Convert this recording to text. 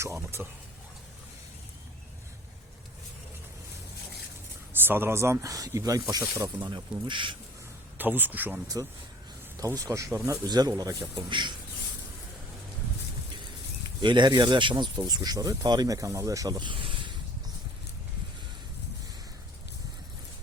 Anıtı. Sadrazam İbrahim Paşa tarafından yapılmış tavus kuşu anıtı. Tavus kuşlarına özel olarak yapılmış. Öyle her yerde yaşamaz bu tavus kuşları. Tarihi mekanlarda yaşarlar.